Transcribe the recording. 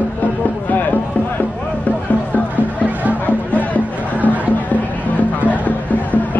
哎。